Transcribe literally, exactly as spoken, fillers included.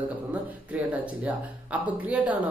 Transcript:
அதுக்கப்புறம் தான் கிரியேட் ஆச்சு இல்லையா? அப்போ கிரியேட் ஆன.